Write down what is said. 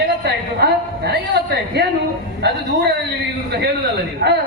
ಗೊತ್ತಾಯ್ತು. ನನಗೆ ಗೊತ್ತಾಯ್ತು. ಏನು? ಅದು ದೂರದಲ್ಲಿ ಇರುವುದು ಹೇಳುದಲ್ಲ ನೀವು.